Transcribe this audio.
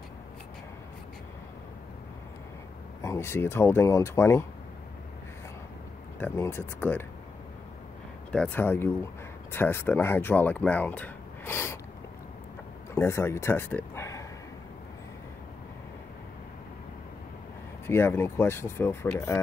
And you see it's holding on 20. That means it's good. That's how you test a hydraulic mount. That's how you test it. If you have any questions, feel free to ask.